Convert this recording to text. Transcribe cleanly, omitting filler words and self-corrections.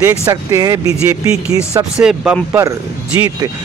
देख सकते हैं बीजेपी की सबसे बम्पर जीत।